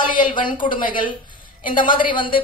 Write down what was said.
பாலியல் வன்கொடுமைகள் இந்த மாதிரி வந்து.